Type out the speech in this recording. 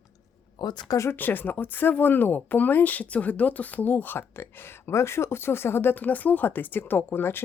От скажу чесно, оце воно, поменше цю гидоту слухати. Бо якщо у цю всю гидоту наслухатись, Тіктоку.